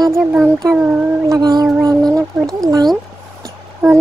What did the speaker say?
जो बम था वो लगाया हुआ है मैंने पूरी लाइन। वो।